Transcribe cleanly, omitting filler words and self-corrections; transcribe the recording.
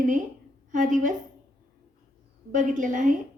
हा दिवस बघितलेला आहे.